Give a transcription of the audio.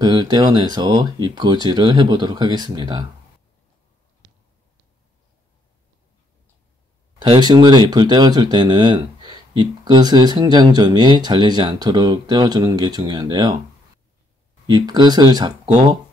잎을 떼어내서 잎꽂이를 해보도록 하겠습니다. 다육식물의 잎을 떼어줄 때는 잎끝의 생장점이 잘리지 않도록 떼어주는 게 중요한데요. 잎끝을 잡고